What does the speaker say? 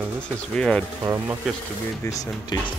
This is weird for a market to be this empty. It's